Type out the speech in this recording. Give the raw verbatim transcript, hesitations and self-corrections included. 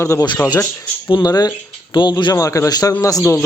Da boş kalacak. Bunları dolduracağım arkadaşlar. Nasıl dolduracağım?